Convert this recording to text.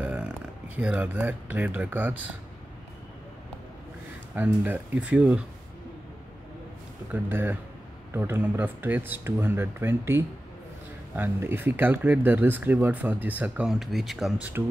Here are the trade records, and if you look at the total number of trades, 220, and if we calculate the risk reward for this account, which comes to